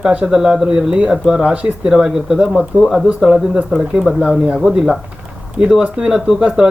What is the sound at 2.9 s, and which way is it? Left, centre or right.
Speech, centre.